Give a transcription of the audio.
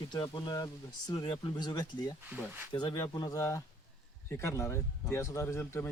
तिथं आपण स्लरी आपण भिजू घातली आहे. त्याचा बी आपण आता हे करणार आहे, त्या सुद्धा रिझल्ट.